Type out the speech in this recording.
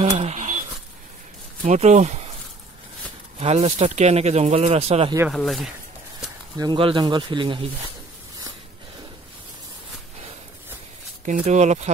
মোৰতো ভাল ৰাস্তাতকৈ এনেকৈ জংঘলৰ ৰাস্তাত আহিয়ে ভাল লাগে, জংঘল জংঘল ফিলিং আহি যায়। কিন্তু অলপ।